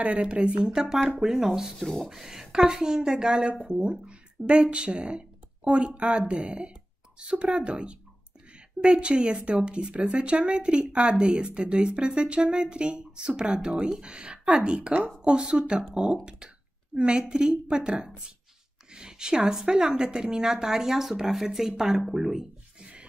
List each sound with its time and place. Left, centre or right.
0.0 s a woman's voice: right; by 1.7 s centre
1.8 s speech: centre
2.0 s a woman's voice: centre